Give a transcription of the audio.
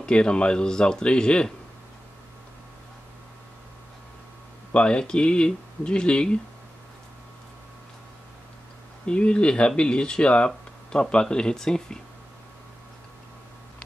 Queira mais usar o 3G, vai aqui, desligue e reabilite a tua placa de rede sem fio.